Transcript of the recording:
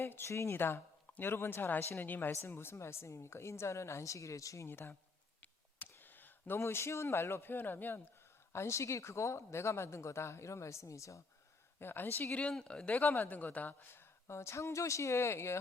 주인이다. 여러분 잘 아시는 이 말씀 무슨 말씀입니까? 인자는 안식일의 주인이다. 너무 쉬운 말로 표현하면 안식일 그거 내가 만든 거다, 이런 말씀이죠. 안식일은 내가 만든 거다. 창조시에